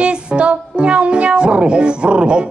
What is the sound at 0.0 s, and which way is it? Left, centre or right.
Speech, right.